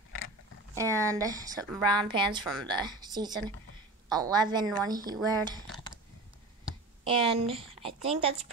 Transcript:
And some brown pants from the season 11 one he wore. And I think that's